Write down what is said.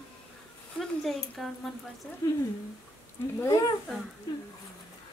कुन चाहिँ गाउन मनपर्छ? मलाई?